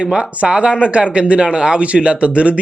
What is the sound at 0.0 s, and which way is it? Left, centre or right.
A man's voice, right.